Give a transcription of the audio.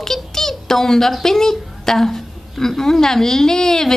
Poquitito hundo, apenita, una leve.